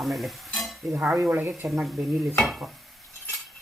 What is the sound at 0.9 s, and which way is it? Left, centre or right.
Speech, right.